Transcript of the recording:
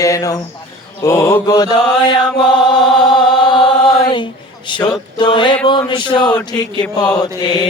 ও গো দয়াময়, সত্য এবং সঠিক পথে।